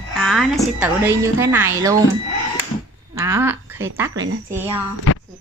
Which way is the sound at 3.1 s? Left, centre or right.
Centre.